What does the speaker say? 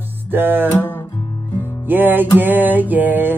Stuff. Yeah, yeah, yeah.